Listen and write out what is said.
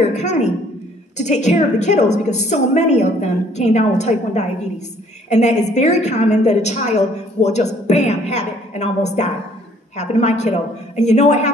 Connie to take care of the kiddos because so many of them came down with type 1 diabetes. And that is very common that a child will just bam, have it and almost die. Happened to my kiddo. And you know what happened?